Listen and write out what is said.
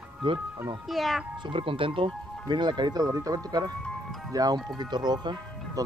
Good o no? Yeah. Súper contento. Miren la carita de Eduardito, a ver tu cara. Ya un poquito roja.